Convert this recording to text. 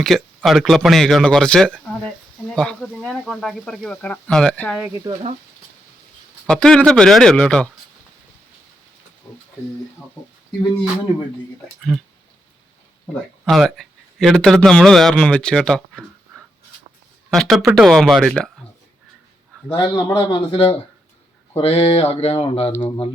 എനിക്ക് അടുക്കളപ്പണിയൊക്കെ ഉണ്ട് കുറച്ച്. അതെ, എന്നെ നമുക്ക് തിന്നാനൊക്കെ ഉണ്ടാക്കി പറക്കി വെക്കണം. അതെ. ചായയൊക്കെ ഇട്ട് വെക്കണം. 10 മിനിറ്റ് പരിപാടിയുള്ളൂ കേട്ടോ. ഓക്കെ, അപ്പോൾ ഇവൻ ഇവിടെ ഇരിക്കട്ടെ, അല്ലേ? അതെ, എടുത്തെടുത്ത് നമ്മൾ വേറെണ്ണം വെച്ചു കേട്ടോ. നഷ്ടപ്പെട്ടു പോകാൻ പാടില്ല. എന്തായാലും നമ്മുടെ മനസ്സിൽ കുറേ ആഗ്രഹങ്ങളുണ്ടായിരുന്നു. നല്ല.